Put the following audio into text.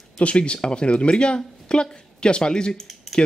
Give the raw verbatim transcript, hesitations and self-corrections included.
Το σφίγγεις από αυτήν εδώ τη μεριά, κλακ, και ασφαλίζει. Και